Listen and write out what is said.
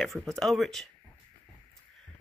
Fruit plus overage.